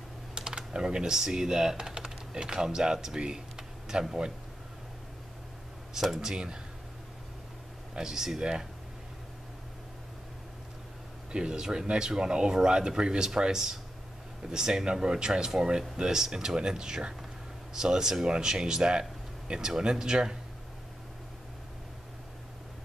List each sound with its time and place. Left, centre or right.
0.4 s speech: centre
5.9 s speech: centre
7.9 s speech: centre
11.3 s speech: centre